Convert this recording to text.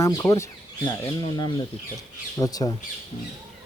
નામ ખબર છે? ના, એમનું નામ નથી ખબર. અચ્છા.